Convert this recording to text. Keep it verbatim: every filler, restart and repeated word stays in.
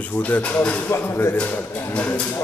المجهودات اللي قمنا بها.